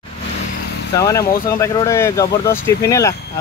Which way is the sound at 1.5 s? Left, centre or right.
Centre.